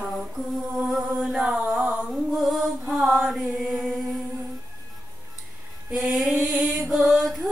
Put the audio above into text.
সকল অঙ্গ ভরে। এই।